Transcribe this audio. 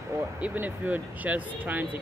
Or even if you're just trying to